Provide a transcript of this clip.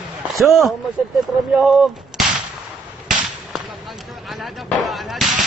شو؟ هم شتت رميهم. على الهدف، على الهدف.